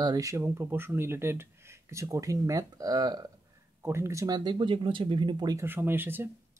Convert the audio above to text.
Ratio এবং proportion related কিছু কঠিন ম্যাথ দেখব, যেগুলো হচ্ছে বিভিন্ন পরীক্ষার সময় এসেছে।